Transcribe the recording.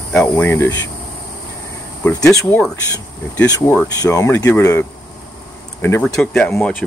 Outlandish. But if this works, so I'm going to give it a, I never took that much.